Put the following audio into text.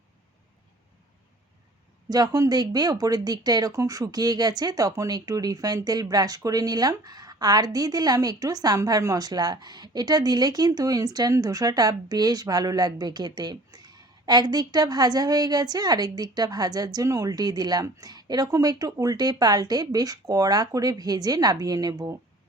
যখন দেখবে ওপরের দিকটা এরকম শুকিয়ে গেছে তখন একটু রিফাইন তেল ব্রাশ করে নিলাম আর দিয়ে দিলাম একটু সাম্ভার মশলা। এটা দিলে কিন্তু ইনস্ট্যান্ট ধোসাটা বেশ ভালো লাগবে খেতে। একদিকটা ভাজা হয়ে গেছে, আরেক দিকটা ভাজার জন্য উল্টিয়ে দিলাম। এরকম একটু উল্টে পাল্টে বেশ কড়া করে ভেজে নাবিয়ে নেব।